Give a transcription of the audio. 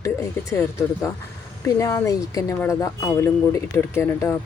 അതിലേക്ക് ചേർത്ത് കൊടുക്കുക. പിന്നെ ആ നെയ്ക്ക് തന്നെ ഇവിടെ അവലും കൂടി ഇട്ട് കൊടുക്കാൻ കേട്ടോ.